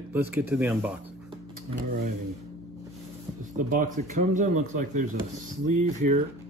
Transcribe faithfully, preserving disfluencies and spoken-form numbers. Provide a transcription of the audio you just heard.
Let's get to the unboxing. Alrighty. This is the box it comes in. Looks like there's a sleeve here.